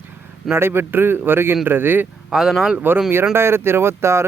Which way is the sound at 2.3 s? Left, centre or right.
Centre.